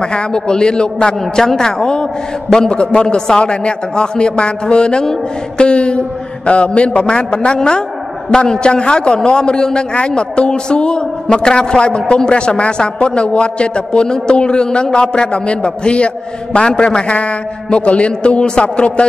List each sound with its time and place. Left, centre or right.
0.0 s a man's voice: centre
1.2 s a man's voice: centre; by 19.0 s left